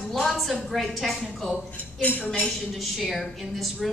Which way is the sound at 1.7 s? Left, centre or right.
Left.